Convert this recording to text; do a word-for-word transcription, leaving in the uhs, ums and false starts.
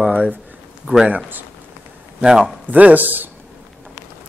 Grams. Now, this